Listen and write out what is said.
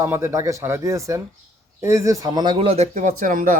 আমাদের ডাকে সাড়া দিয়েছেন। এই যে সামানাগুলো দেখতে পাচ্ছেন আমরা।